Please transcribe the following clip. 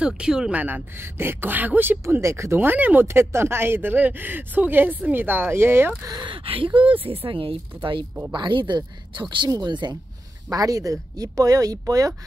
더 키울 만한 내 거 하고 싶은데 그동안에 못했던 아이들을 소개했습니다. 얘요? 아이고 세상에 이쁘다 이뻐. 마리드 적심군생 마리드 이뻐요 이뻐요.